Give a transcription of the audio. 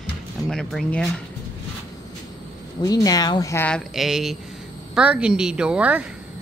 I'm going to bring you. We now have a burgundy door.